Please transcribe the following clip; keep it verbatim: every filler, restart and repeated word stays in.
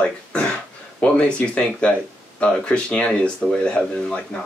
Like, what makes you think that uh, Christianity is the way to heaven and like not?